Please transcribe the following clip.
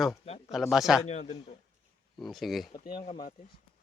Kalabasa. Nyo na din po. Sige. Pati yung kamatis.